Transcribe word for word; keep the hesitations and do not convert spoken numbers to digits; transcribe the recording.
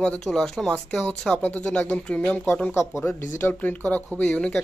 মাঝে চলে আসলাম। আজকে হচ্ছে আপনাদের জন্য একদম প্রিমিয়াম কটন কাপড়ের ডিজিটাল প্রিন্ট করা খুবই ইউনিক।